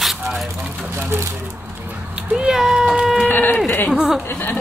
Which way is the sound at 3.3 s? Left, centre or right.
Left.